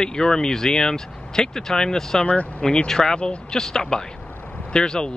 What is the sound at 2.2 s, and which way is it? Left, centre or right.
Speech, left.